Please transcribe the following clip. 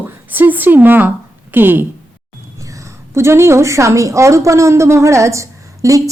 শ্রী শ্রী মা কে? পূজনীয় স্বামী অরূপানন্দ মহারাজ।